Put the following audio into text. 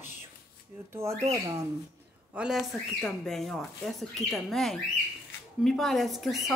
Eu tô adorando. Olha essa aqui também, ó. Essa aqui também, me parece que é só.